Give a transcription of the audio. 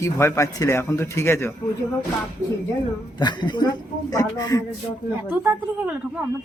কি ভয় পাচ্ছিলে, এখন তো ঠিক আছো? ওই জন্য কাঁপছি জানো, ওরা খুব ভালো আমাদের যত্ন এত তাড়াতাড়ি হয়ে গেল ঠাকুমা, আমরা।